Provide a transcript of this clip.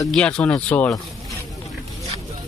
1116.